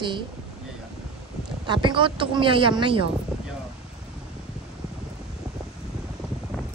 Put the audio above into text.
Iya ya. Tapi kok tuku mie ayam nih yo. Yo.